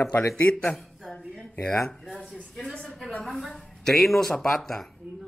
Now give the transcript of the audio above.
Paletita. Está bien. ¿Verdad? Gracias. ¿Quién es el que la manda? Trino Zapata. Trino.